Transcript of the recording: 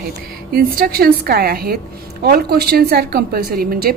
आहेत. इन्स्ट्रक्शन्स काय आहेत? All questions are compulsory, म्हणजे.